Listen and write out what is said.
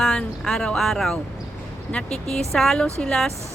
Araw-araw. Nakikisalo sila.